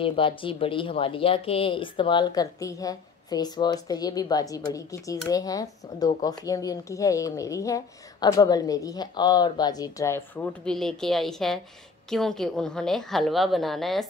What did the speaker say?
ये बाजी बड़ी हिमालय के इस्तेमाल करती है फेस वॉश, तो ये भी बाजी बड़ी की चीज़ें हैं। दो कॉफ़ियाँ भी उनकी है, ये मेरी है और बबल मेरी है। और बाजी ड्राई फ्रूट भी लेके आई है क्योंकि उन्होंने हलवा बनाना है।